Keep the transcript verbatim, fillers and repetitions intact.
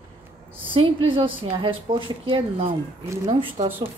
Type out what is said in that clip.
Simples assim, a resposta aqui é não, ele não está sofrendo.